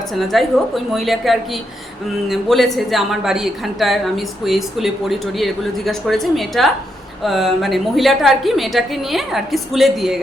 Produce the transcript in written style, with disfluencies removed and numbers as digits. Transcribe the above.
না। যাই হোক, ওই মহিলাকে আর কি বলেছে যে আমার বাড়ি এখানটায়, আমি এই স্কুলে পড়ি টড়ি, এগুলো জিজ্ঞাসা করেছে। মেয়েটা মানে মহিলাটা আর কি মেয়েটাকে নিয়ে আর কি স্কুলে দিয়ে।